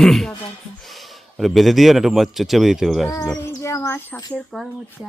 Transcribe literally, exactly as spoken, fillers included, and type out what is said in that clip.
আরে বেঁধে দিয়ে না একটু চেপে দিতে হবে গাছগুলো। আর এই যে আমার শখের কর্মচারী।